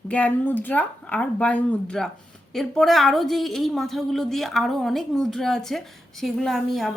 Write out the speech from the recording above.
জ্ঞান মুদ্রা আর বায়ু মুদ্রা। এরপরে আরও যে এই মাথাগুলো দিয়ে আরও অনেক মুদ্রা আছে, সেগুলো আমি আবার।